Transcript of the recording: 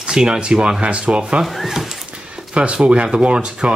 T91 has to offer. First of all, we have the warranty card.